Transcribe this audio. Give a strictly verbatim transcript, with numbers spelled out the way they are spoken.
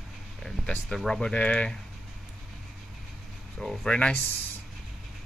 And that's the rubber there. So very nice.